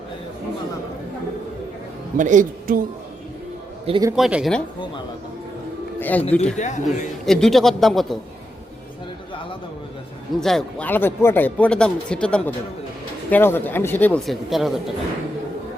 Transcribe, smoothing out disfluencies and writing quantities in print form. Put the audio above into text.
মানে এই টু, এটা এখানে কয়টা এখানে? এক, দুইটা। এই দুইটা কত দাম কত? যাই হোক, আলাদা পুরোটার দাম, সেটটার দাম কত? 13,000 টাকা। আমি সেটাই বলছি আর কি, 13,000 টাকা।